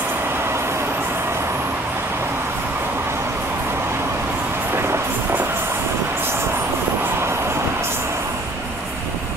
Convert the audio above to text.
(no speech)